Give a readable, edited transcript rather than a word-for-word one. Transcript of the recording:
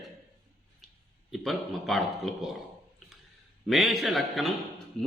இப்போ நம்ம பாடத்துக்குள்ள போகலாம். மேஷ லக்கணம்.